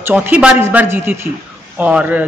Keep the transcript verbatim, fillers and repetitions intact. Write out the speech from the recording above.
चौथी बार इस बार जीती थी और।